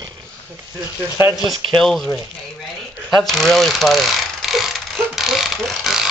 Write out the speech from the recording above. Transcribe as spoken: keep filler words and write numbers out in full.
That just kills me. Okay, you ready? That's really funny.